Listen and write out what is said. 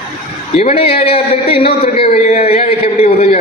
இவனே ஏழையாக இருந்துக்கிட்டு இன்னொருத்தருக்கு ஏழைக்கு எப்படி உதவியாக